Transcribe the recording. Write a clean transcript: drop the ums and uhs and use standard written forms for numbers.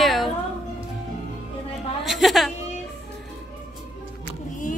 Can I borrow, please? Please?